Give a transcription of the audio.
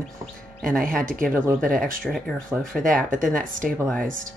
And I had to give it a little bit of extra airflow for that, but then that stabilized.